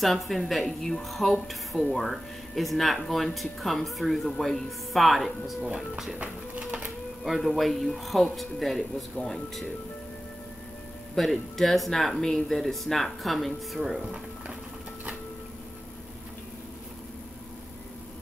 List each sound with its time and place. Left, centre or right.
0.0 s speech: centre
6.1 s music: right
7.2 s speech: centre
11.1 s speech: centre